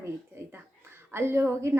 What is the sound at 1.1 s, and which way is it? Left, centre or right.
Speech, right.